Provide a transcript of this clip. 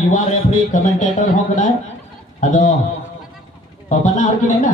युवा referee commentator हो कनाय। अदो बना हर किने ना।